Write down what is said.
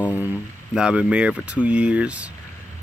Now I've been married for 2 years.